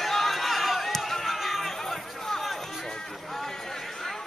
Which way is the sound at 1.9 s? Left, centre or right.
Centre.